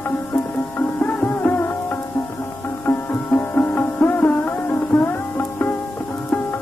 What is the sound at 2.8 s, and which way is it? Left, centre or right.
Music, left.